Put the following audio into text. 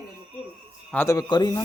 હા, તો કરી નાખ.